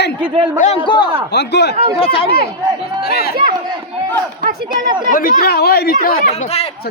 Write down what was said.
अंकुर. ओ मित्रा, ओय मित्रा.